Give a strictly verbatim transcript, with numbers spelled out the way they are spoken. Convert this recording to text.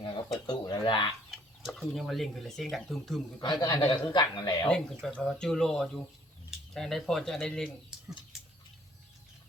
งั้นก็เปิดตู้แล้วล่ะ ตู้ยังมาเล่งขึ้นเลยเสียงดังทึมๆขึ้นไป อันก็อันนั้นก็คือกันนั่นแหล้ว เร่งขึ้นไปเพราะว่าจูโรอยู่ จะได้พอจะได้เร่ง